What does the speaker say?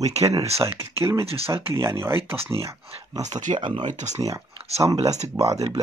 We can recycle، كلمة recycle يعني يعيد تصنيع، نستطيع أن نعيد تصنيع some plastic، بعض.